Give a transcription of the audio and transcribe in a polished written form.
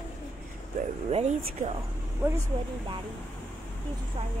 We're ready to go. We're just waiting, Daddy. He's just driving.